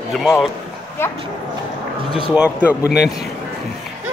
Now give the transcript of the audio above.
Jamal. Yeah? You just walked up with Nancy.